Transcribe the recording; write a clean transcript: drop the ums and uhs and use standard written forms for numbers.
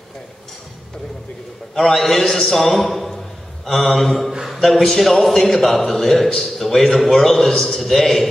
All right, here's a song that we should all think about the lyrics, the way the world is today.